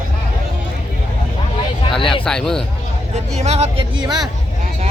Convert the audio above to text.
อันแรกใส่มือ 7 ยีมาครับ7 ยีมา